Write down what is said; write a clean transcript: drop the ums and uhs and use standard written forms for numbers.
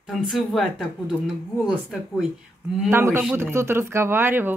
Танцевать так удобно, голос такой мощный. Там как будто кто-то разговаривал.